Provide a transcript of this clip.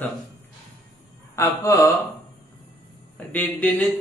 അപ്പോ ഡിഡിന്.